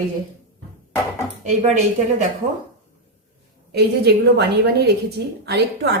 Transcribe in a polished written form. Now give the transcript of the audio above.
এই যে এইবার এই তেলে দেখো, এই যে যেগুলো বানিয়ে বানিয়ে রেখেছি, আর একটু।